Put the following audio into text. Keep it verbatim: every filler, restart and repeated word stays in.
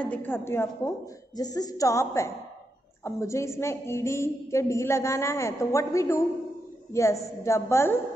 दिखाती हूँ आपको, जैसे स्टॉप है, अब मुझे इसमें ईडी के डी लगाना है तो what we do, yes, double.